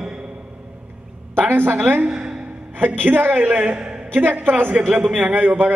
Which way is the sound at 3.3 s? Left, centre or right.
Right.